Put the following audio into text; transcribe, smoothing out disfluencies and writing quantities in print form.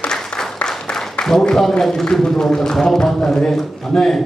South Africa distributor ஒருத்தர் படம் பார்த்தாரு, அண்ணே.